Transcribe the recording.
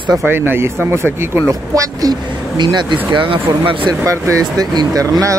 Esta faena y estamos aquí con los Cuanti Minatis que van a formar ser parte de este internado.